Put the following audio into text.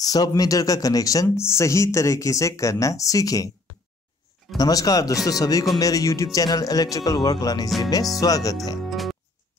सब मीटर का कनेक्शन सही तरीके से करना सीखें। नमस्कार दोस्तों, सभी को मेरे YouTube channel electrical work learning में स्वागत है।